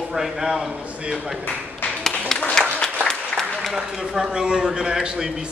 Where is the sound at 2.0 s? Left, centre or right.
Centre.